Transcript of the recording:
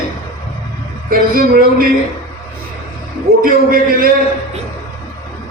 कर्ज मिळवली, गोठे उभे केले.